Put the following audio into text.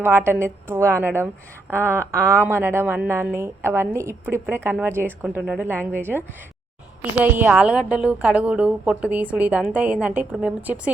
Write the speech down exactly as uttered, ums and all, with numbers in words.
వాటర్ని త్రు అనడం, ఆమ్ అనడం అన్నాన్ని, అవన్నీ ఇప్పుడిప్పుడే కన్వర్ట్ చేసుకుంటున్నాడు లాంగ్వేజ్. ఇక ఈ ఆలుగడ్డలు కడుగుడు, పొట్టు తీసుడు ఇదంతా ఏంటంటే ఇప్పుడు మేము చిప్స్.